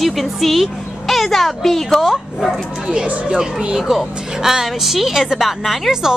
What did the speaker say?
You can see is a beagle. Look at this, the beagle. She is about 9 years old.